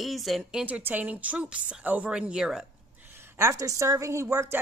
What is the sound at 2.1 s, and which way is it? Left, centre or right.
Speech, centre.